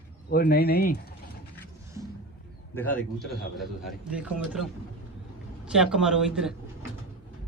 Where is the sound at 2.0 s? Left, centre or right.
Centre.